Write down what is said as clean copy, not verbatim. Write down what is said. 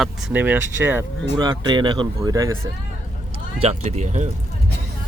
নেমে আসছে আর পুরা ট্রেন এখন ভইরা গেছে যাত্রী দিয়ে। হ্যাঁ।